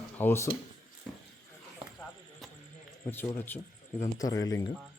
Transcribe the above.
House మీరు చూడొచ్చు, ఇదంతా రైలింగ్.